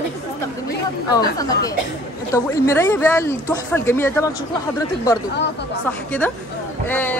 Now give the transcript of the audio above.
تستخدميها في كذا مكان. طب المراية بقى التحفة الجميلة طبعا شغل حضرتك برضو. آه طبعا. صح كده؟